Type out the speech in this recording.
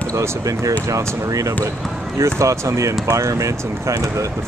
For those who have been here at Johnson Arena, but your thoughts on the environment and kind of the